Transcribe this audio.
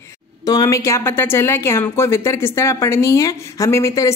तो हमें क्या पता चला कि हमको वितर किस तरह पढ़नी है। हमें वितर।